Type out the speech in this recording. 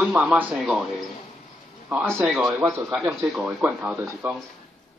阮妈妈生五个，吼啊生五个，我就共用这五个罐头，就是讲。